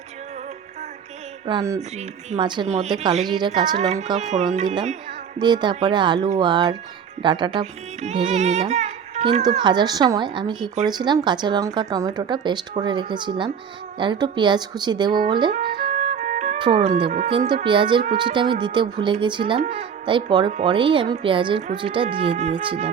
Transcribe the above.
মাছের মধ্যে কালো জিরে, কাঁচা লঙ্কা ফোড়ন দিলাম, দিয়ে তারপরে আলু আর ডাঁটাটা ভেজে নিলাম। কিন্তু ভাজার সময় আমি কী করেছিলাম, কাঁচা লঙ্কা টমেটোটা পেস্ট করে রেখেছিলাম, আর একটু পেঁয়াজ কুচি দেবো বলে ফোড়ন দেবো, কিন্তু পেঁয়াজের কুচিটা আমি দিতে ভুলে গেছিলাম, তাই পরেই আমি পেঁয়াজের কুচিটা দিয়ে দিয়েছিলাম।